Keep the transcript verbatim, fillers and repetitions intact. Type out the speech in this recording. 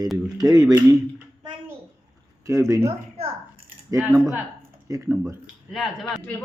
Very good. કેવી બની? કેવી બની? એક નંબર, એક નંબર. લા જવાબ.